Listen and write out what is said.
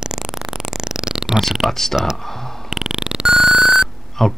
That's a bad start. Oh.